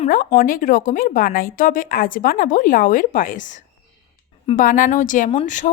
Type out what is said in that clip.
আমরা অনেক রকমের বানাই, তবে আজ বানাবো লাউয়ের পায়েস। বানানো যেমন সহজ।